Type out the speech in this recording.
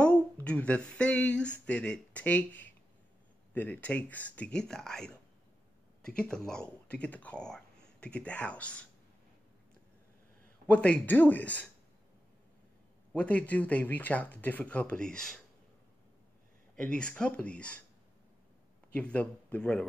Won't do the things that it takes to get the item, to get the loan, to get the car, to get the house. What they do is, they reach out to different companies. And these companies give them the runaround.